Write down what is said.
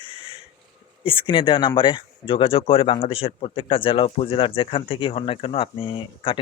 স্ক্রিনে দেওয়া নাম্বারে যোগাযোগ করে বাংলাদেশের প্রত্যেকটা জেলা উপজেলার যেখান থেকেই হন না কেন আপনি কাটিং।